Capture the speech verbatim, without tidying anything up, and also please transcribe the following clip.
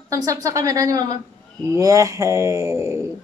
Thumbs up sa camera ni Mama. Yay!